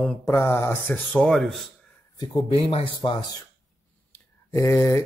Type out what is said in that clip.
Para acessórios ficou bem mais fácil.